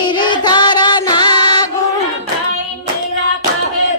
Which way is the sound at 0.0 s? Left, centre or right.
Centre.